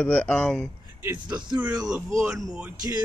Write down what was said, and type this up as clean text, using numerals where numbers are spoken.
It's the thrill of one more kill.